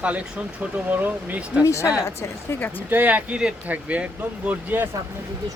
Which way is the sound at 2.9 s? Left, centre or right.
Right.